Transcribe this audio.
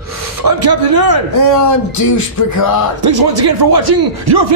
I'm Captain Aaron. And I'm Douche Peacock. Thanks once again for watching your